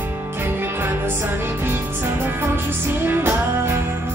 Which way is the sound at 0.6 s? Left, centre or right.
Right.